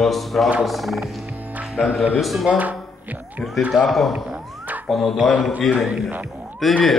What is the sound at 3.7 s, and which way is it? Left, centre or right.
Speech, centre.